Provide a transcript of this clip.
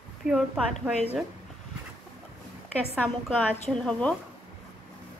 পিয়'ৰ পাট হয় এইযোৰ, কেঁচা মুগা আঁচল হ'ব।